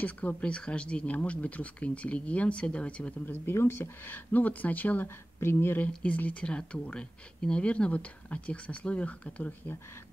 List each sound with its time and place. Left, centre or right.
0.0 s speech: centre
3.3 s speech: left
6.0 s speech: centre